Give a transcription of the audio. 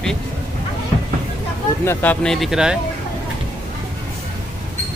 उतना साफ नहीं दिख रहा है।